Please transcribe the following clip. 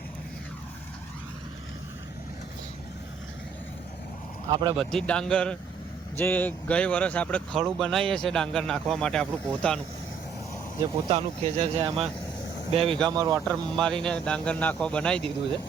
આપણે બધી જ ડાંગર જે ગઈ વર્ષ આપણે ખડું બનાવીએ છીએ ડાંગર નાખવા માટે, આપણું પોતાનું જે પોતાનું ખેતર છે એમાં 2 વીઘામાં રોટર મારીને ડાંગર નાખવા બનાવી દીધું છે.